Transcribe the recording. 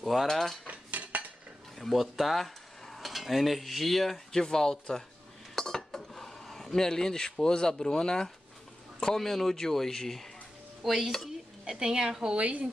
Agora é botar a energia de volta. Minha linda esposa, Bruna, qual o menu de hoje? Hoje tem arroz.